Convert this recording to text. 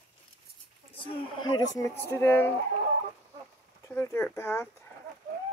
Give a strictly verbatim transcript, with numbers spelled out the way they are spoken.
So I just mixed it in to the dirt bath.